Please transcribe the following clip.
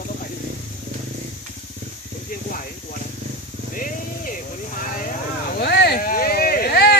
ผมเชียงกว่ายังกลัวนะ นี่คนนี้มาแล้ว เอาเว้ย เฮ้ย